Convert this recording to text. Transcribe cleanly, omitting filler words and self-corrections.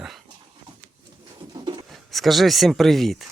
Скажи всім привіт.